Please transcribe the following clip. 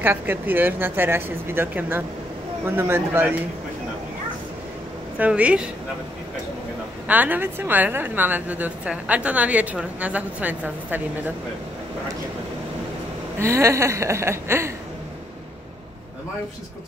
Kawkę pijesz na tarasie z widokiem na monument Wali. Co mówisz? Nawet piwka się mogę napić. A nawet się możesz, nawet mamy w lodówce. Ale to na wieczór, na zachód słońca zostawimy do. Ale mają wszystko.